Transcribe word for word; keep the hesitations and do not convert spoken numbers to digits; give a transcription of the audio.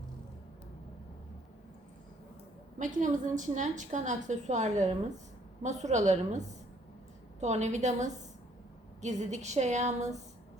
Makinamızın içinden çıkan aksesuarlarımız, masuralarımız, tornavidamız, gizli dikiş ayağımız,